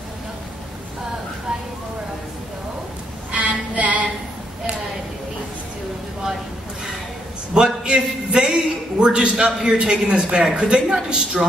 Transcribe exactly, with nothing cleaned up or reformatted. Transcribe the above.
Uh, bag is nowhere else to go, and then uh, it leads to the body. But if they were just up here taking this bag, could they not just drop?